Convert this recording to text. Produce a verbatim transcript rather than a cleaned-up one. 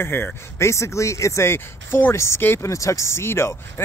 Hair. Basically, it's a Ford Escape in a tuxedo. And